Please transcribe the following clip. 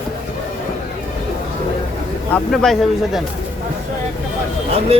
আপনি বাইসে বাইসে দেন। আপনি।